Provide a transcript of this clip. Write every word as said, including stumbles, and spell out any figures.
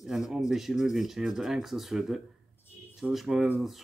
Yani on beş yirmi gün içinde ya da en kısa sürede çalışmalarınızın